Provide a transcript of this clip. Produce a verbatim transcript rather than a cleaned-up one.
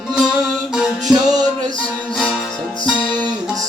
Gönlüm çaresiz sensiz.